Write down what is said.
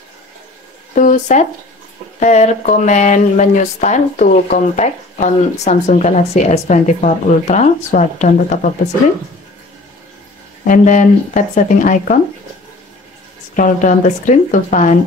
To set Air Command menu style to compact on Samsung Galaxy S24 Ultra, swipe down the top of the screen and then tap setting icon. Scroll down the screen to find